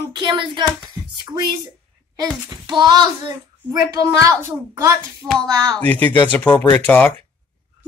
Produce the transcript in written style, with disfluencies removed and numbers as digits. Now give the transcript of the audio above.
Kim is gonna squeeze his balls and rip them out so guts fall out. Do you think that's appropriate talk?